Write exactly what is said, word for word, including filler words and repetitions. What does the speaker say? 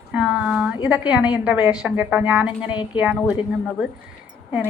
ഇതൊക്കെയാണ് എന്റെ വേഷം കേട്ടോ. ഞാനിങ്ങനെയൊക്കെയാണ് ഒരുങ്ങുന്നത്.